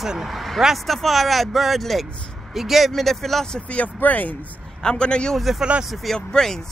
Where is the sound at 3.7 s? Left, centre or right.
Left.